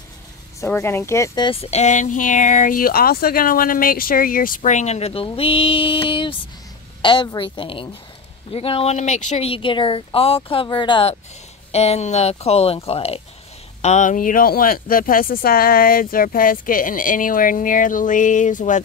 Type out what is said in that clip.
So we're gonna get this in here. You also gonna wanna make sure you're spraying under the leaves, everything. You're gonna wanna make sure you get her all covered up in the kaolin clay. You don't want the pesticides or pests getting anywhere near the leaves, whether